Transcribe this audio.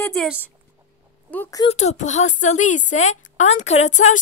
Bu kıl topu hastalığı ise Ankara.